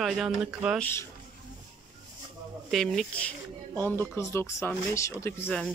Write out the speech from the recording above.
Çaydanlık var. Demlik 19.95. O da güzelmiş.